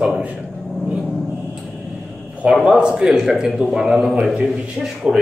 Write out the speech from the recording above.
Solution. Formal স্কেলটা কিন্তু বানানো হয়েছে বিশেষ করে।